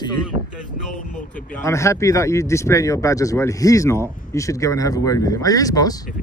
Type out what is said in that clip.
So there's no motive behind. I'm happy that you displaying your badge as well. He's not. You should go and have a word with him. Are you his boss?